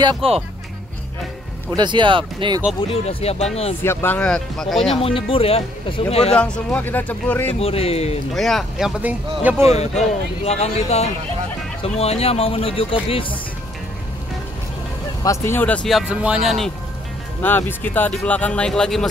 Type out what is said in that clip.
Siap kok. Udah siap. Nih, Ko Budi udah siap banget. Siap banget. Makanya pokoknya mau nyebur ya ke sungai. ya. Nyebur Dong, semua kita ceburin. Ceburin. Pokoknya yang penting nyebur. Oke, tuh di belakang kita semuanya mau menuju ke bis. Pastinya udah siap semuanya nih. Nah, bis kita di belakang naik lagi, Mas.